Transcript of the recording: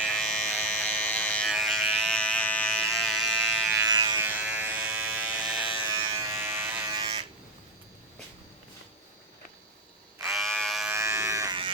(no speech)